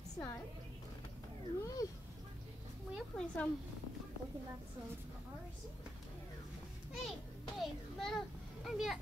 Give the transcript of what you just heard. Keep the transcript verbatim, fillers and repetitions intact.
So, mm, we'll play some looking at some cars. Hey, hey, but uh, I mean.